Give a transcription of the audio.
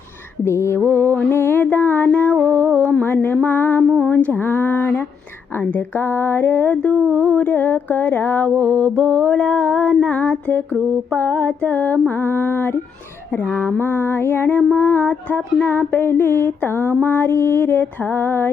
દેવોને દાનવો મનમાં મૂંઝાણા, અંધકાર દૂર કરાવો ભોળાનાથ કૃપા તમારી. રામાયણમાં સ્થાપના પહેલી તમારી રે થાય.